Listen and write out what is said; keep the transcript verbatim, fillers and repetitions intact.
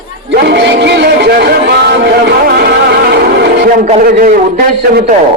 నిఖిల జన బాంధవా కలుగజేయ ఉద్దేశంతో.